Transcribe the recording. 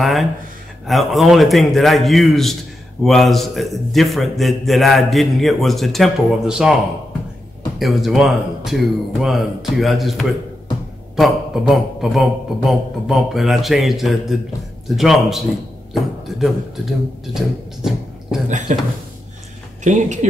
The only thing that I used was different that I didn't get was the tempo of the song. It was the 1, 2, 1, 2. I just put bump, ba bump, ba bump, ba bump, ba bump, and I changed the drums. Can you